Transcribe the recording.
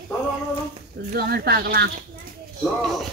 জমের পাগলা।